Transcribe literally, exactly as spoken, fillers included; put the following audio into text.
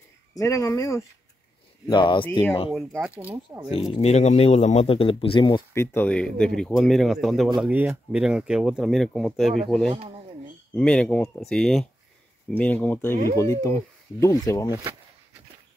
Miren, amigos. Lástima. O el gato, no sabemos. Sí, miren, amigos, la mata que le pusimos pita de, de frijol. Miren hasta dónde va la guía. Miren aquí otra, miren cómo está de frijol ahí. Miren cómo está, sí. Miren cómo está de frijolito. Dulce, vamos.